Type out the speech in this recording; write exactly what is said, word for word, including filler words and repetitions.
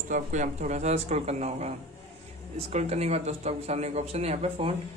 तो आपको यहाँ पर थोड़ा सा स्क्रॉल करना होगा। स्क्रॉल करने के बाद दोस्तों आपके सामने एक ऑप्शन है यहाँ पे फ़ोन।